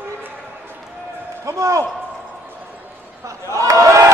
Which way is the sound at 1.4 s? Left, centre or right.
Right.